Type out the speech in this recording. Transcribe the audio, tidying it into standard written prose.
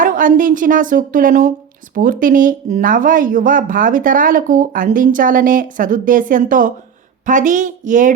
వారు అందించిన సూక్తులను, స్ఫూర్తిని నవ యువ భావితరాలకు అందించాలనే సదుద్దేశంతో 10/7.